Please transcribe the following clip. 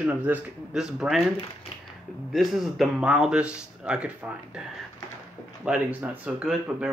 Of this brand, this is the mildest I could find. Lighting's not so good, but bear